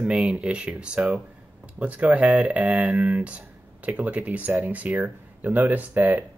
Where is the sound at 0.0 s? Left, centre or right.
Centre.